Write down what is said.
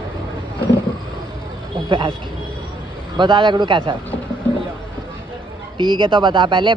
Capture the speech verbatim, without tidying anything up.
बता झगड़ू कैसा है, पी के तो बता पहले।